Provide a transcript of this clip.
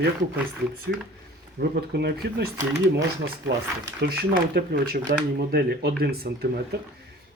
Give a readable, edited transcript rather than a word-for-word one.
М'яку конструкцію. В випадку необхідності її можна скласти. Товщина утеплювача в даній моделі 1 см.